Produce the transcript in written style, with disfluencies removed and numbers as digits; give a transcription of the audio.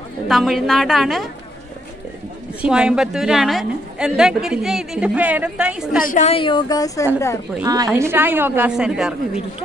തമിഴ്നാടാണ്, കോയമ്പത്തൂരാണ്. എന്താ ഗിരിജ ഇതിന്റെ പേരെന്താ ഈ സ്ഥലം? യോഗ സെന്റർ. ഇഷ യോഗ സെന്റർ. വിവരിക്കാം.